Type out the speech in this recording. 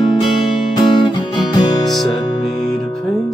Set me to pieces.